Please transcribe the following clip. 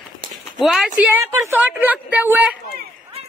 Guys ये एक और शॉट लगते हुए।